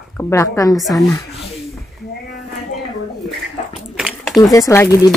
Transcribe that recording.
Ke belakang ke sana. Princess lagi di.